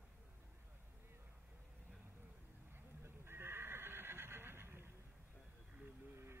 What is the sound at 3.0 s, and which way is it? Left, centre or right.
Neigh, right.